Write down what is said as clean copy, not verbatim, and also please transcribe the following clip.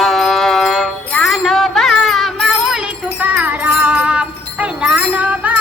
Dnyanoba Mauli Tukaram, Dnyanoba.